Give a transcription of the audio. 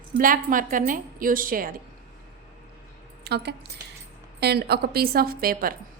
Black మార్కర్నే use చేయాలి. Okay, and ఒక piece of paper.